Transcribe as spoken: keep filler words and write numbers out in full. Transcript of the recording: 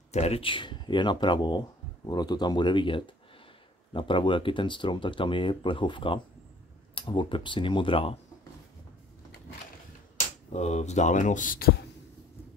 Terč je napravo, ono to tam bude vidět. Napravo, jak je ten strom, tak tam je plechovka od Pepsiny modrá. Vzdálenost.